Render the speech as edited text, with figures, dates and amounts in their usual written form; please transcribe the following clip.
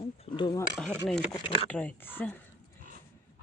Дома гарненько протреться.